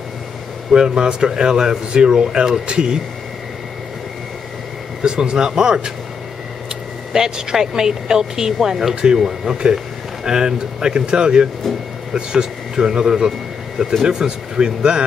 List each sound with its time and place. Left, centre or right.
0.7 s speech: centre
5.0 s speech: centre
7.1 s a woman's voice: centre